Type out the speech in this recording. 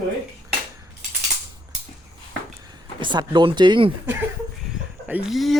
ไอสัตว์โดนจริง ไอ้เหี้ย